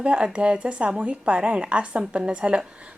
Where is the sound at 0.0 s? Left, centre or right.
Right.